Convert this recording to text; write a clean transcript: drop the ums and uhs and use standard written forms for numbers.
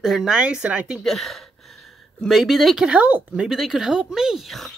They're nice, and I think that maybe they could help. Maybe they could help me.